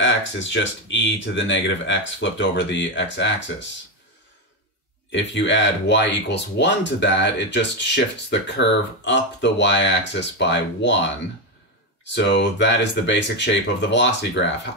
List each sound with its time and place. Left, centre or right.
0.0 s speech: left
5.1 s speech: left
12.0 s speech: left